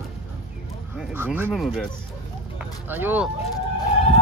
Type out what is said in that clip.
ଘୁନୁ ଘୁନୁ ଅଛି। Ayo.